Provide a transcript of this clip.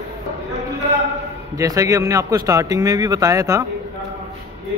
जैसा कि हमने आपको स्टार्टिंग में भी बताया था।